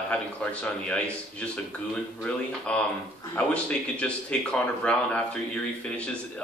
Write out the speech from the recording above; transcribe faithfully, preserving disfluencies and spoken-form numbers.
Having Clarkson on the ice, he's just a goon, really. Um, I wish they could just take Connor Brown after Erie finishes.